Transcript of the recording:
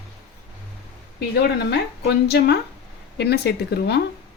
இப்போ இதோடு நம்ம கொஞ்சமாக எண்ணெய் சேர்த்துக்கிடுவோம்.